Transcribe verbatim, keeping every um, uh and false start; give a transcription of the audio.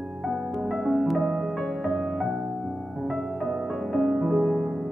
(no speech)